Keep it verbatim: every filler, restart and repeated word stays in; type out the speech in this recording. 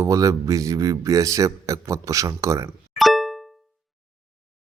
বলে BGB BSF একমত পোষণ করেন।